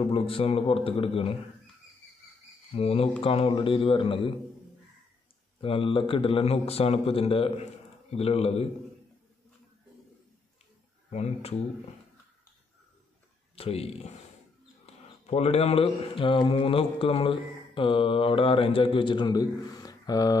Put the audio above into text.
Triple hooks നമ്മൾ പുറത്തേക്ക് എടുക്കുകയാണ്. 3 ഹുക്കാണ് ഓൾറെഡി ഇത് വരുന്നത്. നല്ല കിടിലൻ ഹുക്സാണ് ഇപ്പോൾ ഇതിന്റെ ഇതിലുള്ളത്. 1 2 3. ഇപ്പോൾ ഓൾറെഡി നമ്മൾ 3 ഹുക്ക് നമ്മൾ അവിടെ അറേഞ്ച് ആക്കി വെച്ചിട്ടുണ്ട്.